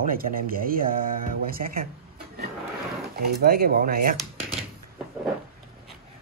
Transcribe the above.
Này cho anh em dễ quan sát ha. Thì với cái bộ này á.